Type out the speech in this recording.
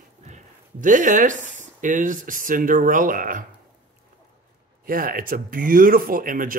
This is Cinderella. Yeah, it's a beautiful image.